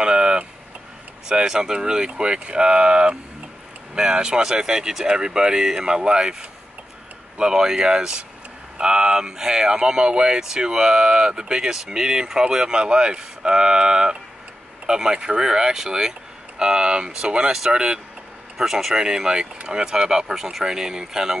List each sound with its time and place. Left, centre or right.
0.0 s tick-tock: right
1.3 s speech: centre
7.3 s speech: centre
18.6 s speech: centre